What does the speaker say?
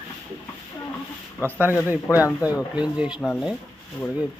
ప్రస్తుతానికైతే ఇప్పుడే అంతా క్లీన్ చేసిన ఇప్పుడు.